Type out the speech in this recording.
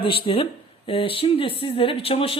Kardeşlerim, şimdi sizlere bir çamaşır